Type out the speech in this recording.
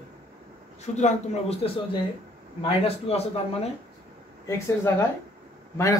সুতরাং তোমরা বুঝতেছো যে -2 আছে, তার মানে এক্স এর জায়গায় মাইনাস।